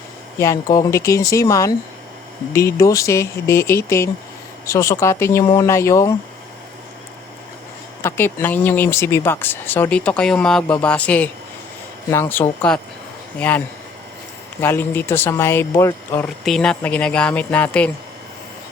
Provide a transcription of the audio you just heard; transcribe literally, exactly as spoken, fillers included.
Yan, kung D fifteen man, D twelve, D eighteen, susukatin nyo muna yung takip ng inyong M C B box. So dito kayo magbabase ng sukat. Yan. Galing dito sa may bolt or T-nut na ginagamit natin.